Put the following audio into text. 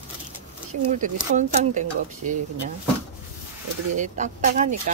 식물들이 손상된 거 없이 그냥 애들이 딱딱하니까.